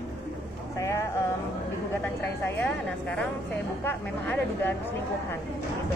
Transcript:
Saya di gugatan cerai saya, nah sekarang saya buka memang ada dugaan perselingkuhan gitu.